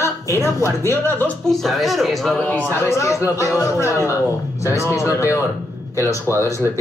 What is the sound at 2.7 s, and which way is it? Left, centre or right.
Speech, left.